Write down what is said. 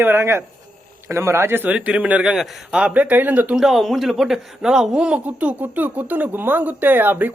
வராங்க. நம்ம ராஜேஸ்வரி திரும்பின்னு இருக்காங்க. அப்படியே கையில இந்த துண்டை அவ மூஞ்சில போட்டு நல்லா ஊமை குத்து குத்து குத்துன்னு கும்மாங்குத்தே அப்படி.